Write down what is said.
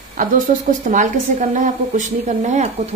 अब दोस्तों इसको इस्तेमाल कैसे करना है, आपको कुछ नहीं करना है, आपको।